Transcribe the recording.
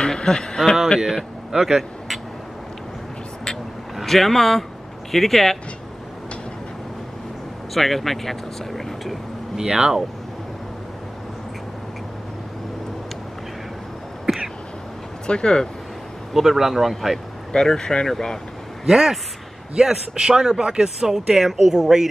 Oh, yeah. Okay. Gemma, kitty cat. Sorry, guys, my cat's outside right now, too. Meow. It's like a little bit around the wrong pipe. Better Shiner Bock. Yes! Yes, Shiner Bock is so damn overrated.